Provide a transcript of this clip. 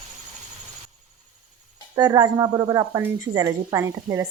तर राजमाबरोबर आपण शिजायला जे पाणी टाकलेलं.